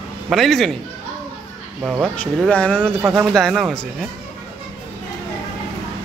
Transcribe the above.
বানাইলিছো নি? বাবা, সুবীরের আয়নার মধ্যে, পাখার মধ্যে আয়নাও আছে। হ্যাঁ।